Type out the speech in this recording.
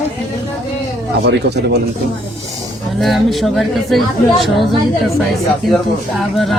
আবার এই কথাটা বলেন তো। মানে আমি সবার কাছে সহযোগিতা চাইছি, কিন্তু আবার।